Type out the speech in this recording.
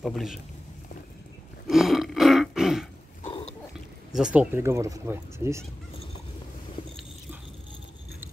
Поближе. За стол переговоров давай, садись.